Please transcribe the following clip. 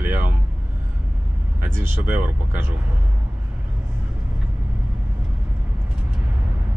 Я вам один шедевр покажу.